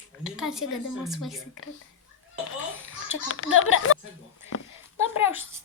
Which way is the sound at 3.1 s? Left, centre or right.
Left.